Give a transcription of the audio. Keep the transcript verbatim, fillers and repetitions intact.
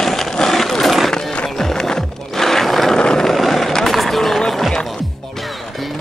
I'm gonna do it all over again.